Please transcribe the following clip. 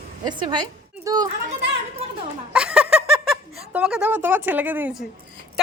এসছে ভাই। কিন্তু তোমাকে দেবো, তোমার ছেলেকে দিয়েছি।